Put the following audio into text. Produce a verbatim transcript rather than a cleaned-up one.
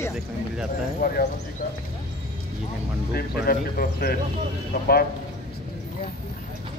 देखने मिल जाता है। ये है मंडूक पर्णी।